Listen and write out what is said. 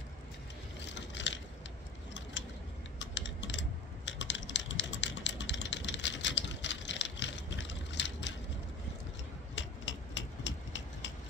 (no speech)